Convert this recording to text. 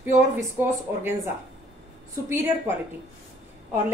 Pure viscose organza, superior quality. और।